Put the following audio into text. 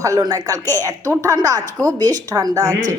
ভালো নয়। কালকে এত ঠান্ডা, আজকেও বেশ ঠান্ডা আছে।